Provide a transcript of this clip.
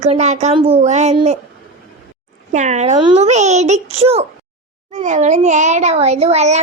കൊണ്ടാക്കാൻ പോവാന്ന്. ഞാനൊന്ന് പേടിച്ചു. ഞങ്ങൾ നേരെ പോയത് വെള്ളം.